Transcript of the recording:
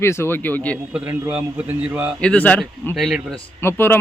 Piece, okay okay. 32 ரூபா, 35 ரூபா. இது sir? Toilet brush. 30 ரூபா.